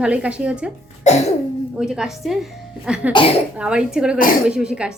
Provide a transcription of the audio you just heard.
ভালোই কাশি হচ্ছে, ওই যে কাশছে, আবার ইচ্ছে করে করে একটু বেশি বেশি কাশছে।